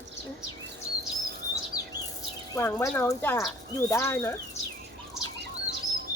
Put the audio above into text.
หวังว่าน้องจะอยู่ได้นะ